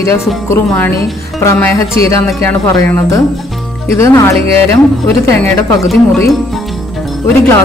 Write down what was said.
സുക്കുറുമാണി, പ്രമേഹ ചീര എന്നൊക്കെയാണ് പറയണത്. ഇത് നാളികേരം ഒരു തേങ്ങയുടെ പകുതി മുറി, ഒരു ഗ്ലാസ്.